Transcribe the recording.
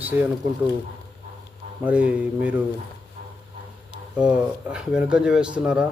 అనుకుంటూ మరి మీరు వెనుకంజ వేస్తున్నారా?